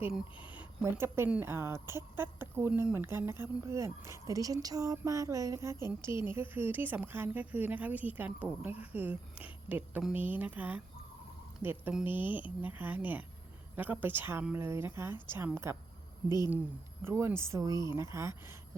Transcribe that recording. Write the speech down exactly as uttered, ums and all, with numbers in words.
เป็น เหมือนกับเป็นแคคตัสตระกูลหนึ่งเหมือนกันนะคะเพื่อนๆแต่ดิฉันชอบมากเลยนะคะเก๋งจีนนี่ก็คือที่สำคัญก็คือนะคะ วิธีการปลูกนั่นก็คือ เด็ดตรงนี้นะคะ เด็ดตรงนี้นะคะเนี่ยแล้วก็ไปชำเลยนะคะชำกับดินร่วนซุยนะคะ